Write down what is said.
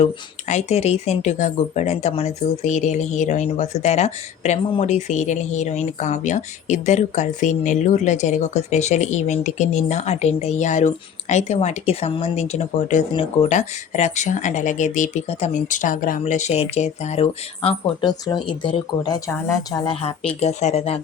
అయితే రీసెంట్గా Guppedantha Manasu serial heroine Vasudhara, Brahmamudi serial heroine Kavya ఇద్దరు కలిసి నెల్లూరులో జరిగే ఒక స్పెషల్ ఈవెంట్కి నిన్న అటెండ్ అయ్యారు. అయితే వాటికి సంబంధించిన ఫొటోస్ను కూడా రక్ష అండ్ అలాగే దీపిక తమ ఇన్స్టాగ్రామ్లో షేర్ చేశారు. ఆ ఫొటోస్లో ఇద్దరు కూడా చాలా చాలా హ్యాపీగా సరదాగా.